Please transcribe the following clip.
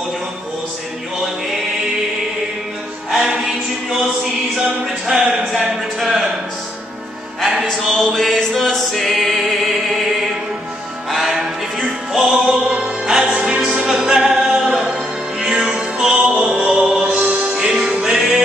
Your course and your aim, and each in your season returns and returns, and is always the same. And if you fall as Lucifer fell, you fall in flames.